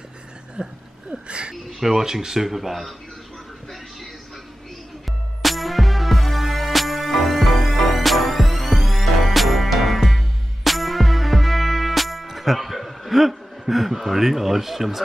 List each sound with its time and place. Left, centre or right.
0.6 s a sound: right
1.5 s speech: centre
5.4 s music: centre